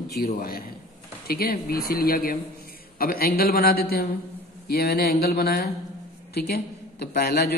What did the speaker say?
0 आया है, ठीक है, बी से लिया गया। अब एंगल बना देते हैं हम, ये मैंने एंगल बनाया, ठीक है। तो पहला जो